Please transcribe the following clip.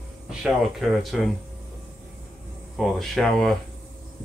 Shower curtain for the shower.